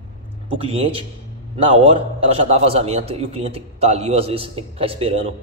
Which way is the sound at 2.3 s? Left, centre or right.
Right.